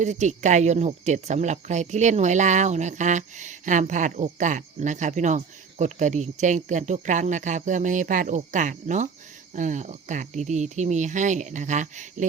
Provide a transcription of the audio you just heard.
พฤศจิกายน 67สำหรับใครที่เล่นหวยลาวนะคะห้ามพลาดโอกาสนะคะ พี่น้องกดกระดิ่งแจ้งเตือนทุกครั้งนะคะ เพื่อไม่ให้พลาดโอกาสเนาะ โอกาสดีๆ ที่มีให้นะคะ